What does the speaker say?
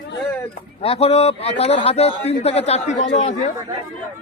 এখনো তাদের হাতে 3 থেকে 4টি বলও আছে।